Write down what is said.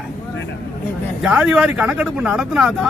ஜாதிவாரி கணக்கெடுப்பு நடத்தினாதான்.